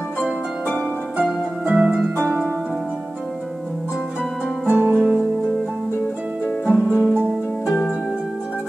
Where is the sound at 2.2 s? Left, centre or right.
Right.